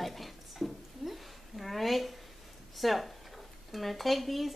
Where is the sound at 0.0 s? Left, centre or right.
Centre.